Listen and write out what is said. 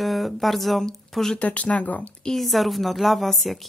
bardzo pożytecznego i zarówno dla Was, jak